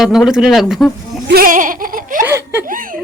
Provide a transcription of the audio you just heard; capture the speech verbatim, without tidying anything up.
যত্ন করে তুলে রাখবো।